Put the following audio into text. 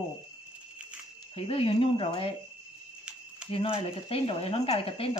Thaum ub peb yug nyuj nraum, li no lawv cov teb nraum, hlob Nkaj lawv cov teb nraum.